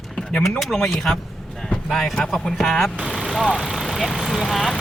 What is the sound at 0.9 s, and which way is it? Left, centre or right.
Speech, centre.